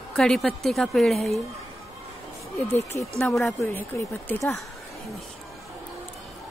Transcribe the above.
कड़ी पत्ते का पेड़ है ये देखिए इतना बड़ा पेड़ है कड़ी पत्ते का। ये देखिए।